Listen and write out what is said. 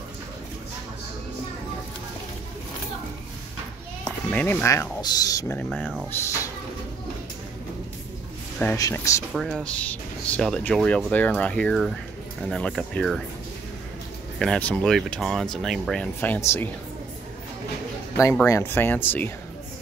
Minnie Mouse, Minnie Mouse. Fashion Express. See all that jewelry over there and right here. And then look up here. Gonna have some Louis Vuittons and name brand fancy. Name brand fancy.